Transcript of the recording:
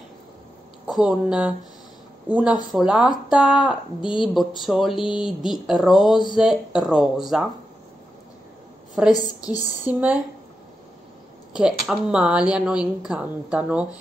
Con una folata di boccioli di rose rosa, freschissime, che ammaliano, incantano.